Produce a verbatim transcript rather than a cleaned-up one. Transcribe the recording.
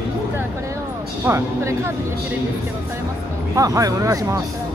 じゃあこれを、はい、これカードに入れてるんですけど食べますか？あ、はい、お願いします。